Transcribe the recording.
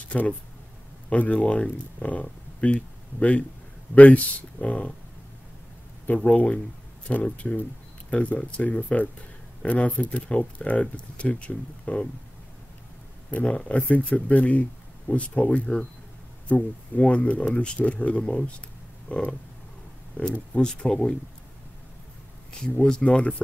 Kind of underlying bass, the rolling kind of tune has that same effect, and I think it helped add to the tension. And I think that Benny was probably the one that understood her the most, and was probably, he was not afraid.